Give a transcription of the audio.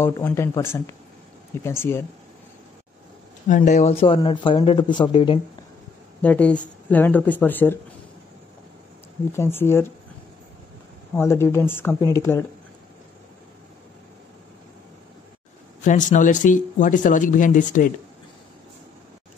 About 110%, you can see here. And I also earned 500 rupees of dividend, that is 11 rupees per share. You can see here all the dividends company declared. Friends, now let's see what is the logic behind this trade.